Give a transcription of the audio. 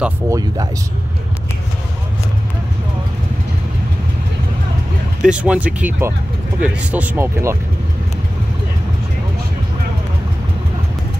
Stuff for all you guys. This one's a keeper. Look at it, it's still smoking, look.